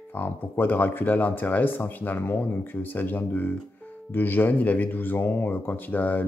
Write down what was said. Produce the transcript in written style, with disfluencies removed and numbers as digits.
Enfin, pourquoi Dracula l'intéresse, hein, finalement. Donc ça vient de jeune, il avait 12 ans quand il a